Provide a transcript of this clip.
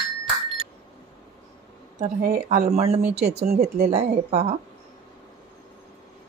तर हे आल्मंड मी चेचून घेतलेलं आहे, हे पहा.